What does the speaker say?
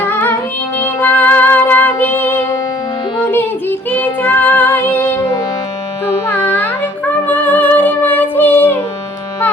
নেবার আগে বলে যেতে চাই, তোমার ক্ষমার মাঝে।